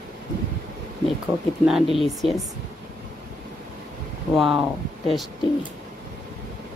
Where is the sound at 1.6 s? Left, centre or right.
Centre.